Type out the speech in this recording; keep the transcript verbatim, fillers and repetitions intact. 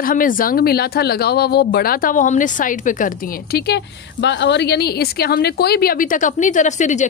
हमें जंग मिला था लगा हुआ, वो बड़ा था, वो हमने साइड पे कर दिए, ठीक है। और यानी इसके हमने कोई भी अभी तक अपनी तरफ से रिजेक्ट।